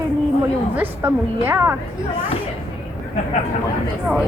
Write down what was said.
Moją wyspę, mój jacht. No.